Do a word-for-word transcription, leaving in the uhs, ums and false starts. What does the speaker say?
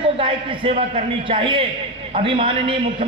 को गाय की सेवा करनी चाहिए। अभी माननीय मुख्यमंत्री।